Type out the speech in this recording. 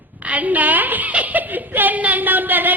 அண்ணா, என்ன?